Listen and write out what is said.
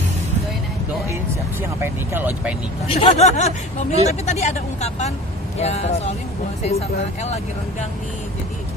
Doain aja. Doain, siapa sih yang ngapain nikah, lo aja pengen nikah. Bang Billy, tapi tadi ada ungkapan ya soalnya hubungan saya sama El lagi renggang nih, jadi.